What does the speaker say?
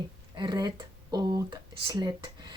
Rett og slett.